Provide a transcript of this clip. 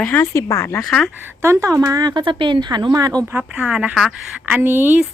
150 บาทนะคะ ต้นต่อมาก็จะเป็นหนุมานอมพระพรานะคะ อันนี้